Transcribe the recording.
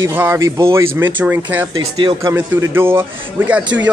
Harvey Boys Mentoring Camp. They still coming through the door. We got two young